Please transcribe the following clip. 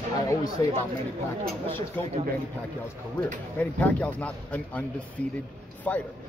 I always say about Manny Pacquiao. Let's just go through Manny Pacquiao's career. Manny Pacquiao's not an undefeated fighter.